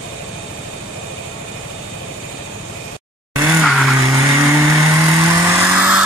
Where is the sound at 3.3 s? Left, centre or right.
Centre.